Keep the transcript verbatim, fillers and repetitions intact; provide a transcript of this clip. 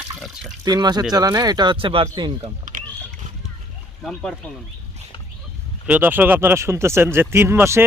আচ্ছা, তিন মাসের চালানে এটা হচ্ছে বাড়তি ইনকাম, বাম্পার ফলন। প্রিয় দর্শক, আপনারা শুনতেছেন যে তিন মাসে।